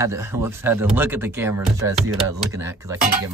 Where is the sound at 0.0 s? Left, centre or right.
Centre.